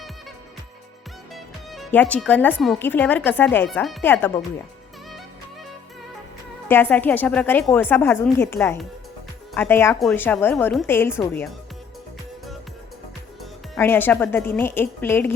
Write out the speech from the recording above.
या चिकनला smoky flavour कसा द्यायचा ते आता बघूया. त्यासाठी अशा प्रकारे कोळसा भाजून घेतला आहे. आता या कोळशावर वरून तेल सोडूया आणि अशा पद्धतीने एक प्लेट.